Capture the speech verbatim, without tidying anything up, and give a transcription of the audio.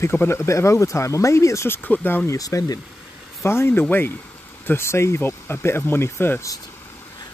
Pick up a, a bit of overtime, or maybe it's just cut down your spending. Find a way to save up a bit of money first.